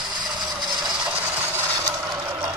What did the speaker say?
(no speech)